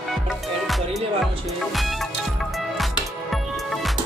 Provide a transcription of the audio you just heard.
Add કરી લેવાનો છે.